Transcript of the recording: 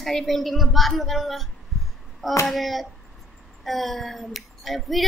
सारी पेंटिंग मैं बाद में करूँगा। और वीडियो।